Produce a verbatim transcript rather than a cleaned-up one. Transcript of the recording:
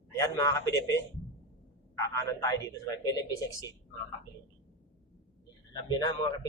Ayan mga kapilipi, kakanan tayo dito sa may Philippines exit mga kapilipi. Ayan, alam niyo na mga kapilipi.